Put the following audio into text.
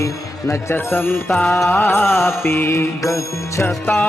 न च संतापी. गच्छता.